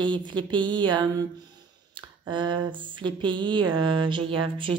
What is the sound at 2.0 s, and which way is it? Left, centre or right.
A woman's voice, right.